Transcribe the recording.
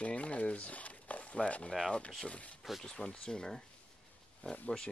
Is flattened out. I should have purchased one sooner. That bushing.